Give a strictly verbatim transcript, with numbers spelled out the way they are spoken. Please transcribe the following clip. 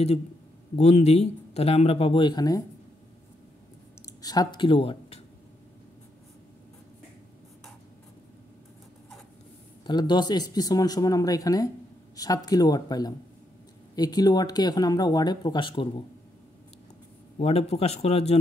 যদি গুণ দিই তাহলে আমরা পাবো এখানে সাত কিলোওয়াট। তাহলে দশ এসপি সমান সমান আমরা এখানে সাত কিলোওয়াট পাইলাম। এই কিলোওয়াটকে এখন আমরা ওয়ার্ডে প্রকাশ করব। ওয়ার্ডে প্রকাশ করার জন্য।